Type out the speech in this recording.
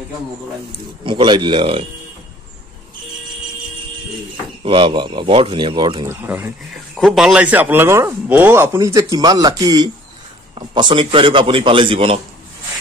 মোকলাই দিলে হয়। বাহ বাহ বাহ, বৰ ধুনীয়া, বৰ ধুনীয়া। খুব ভাল লাগিছে আপোনালোকৰ। বৌ, আপুনি যে কিমান লাকি, পাচনিক বাইদেউক আপুনি পালে জীৱনত।